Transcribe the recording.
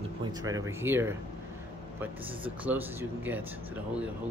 The point's right over here, but this is the closest you can get to the Holy of Holies.